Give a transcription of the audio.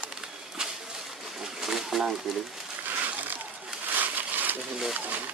នេះខ្លាំងគីលី។